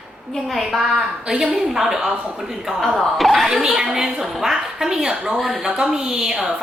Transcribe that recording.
ยังไงบ้าง เอ้ยยังไม่ถึงเราเดี๋ยวเอาของคนอื่นก่อน เอาเหรอ อ่ะยังมีอีกอันนึงสมมติว่าถ้ามีเหงือกร่นแล้วก็มี